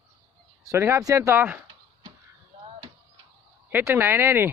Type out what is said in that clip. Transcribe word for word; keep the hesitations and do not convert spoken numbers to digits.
สวัสดีครับเซียนต่อ เฮ็ดจังไหนแน่นี่